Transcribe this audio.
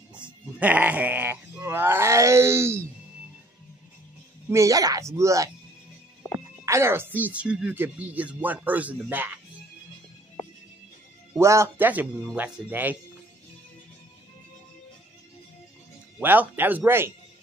Right. Man, y'all guys luck. I never see two people can beat just one person to match. Well, that's your lesson today. Well, that was great.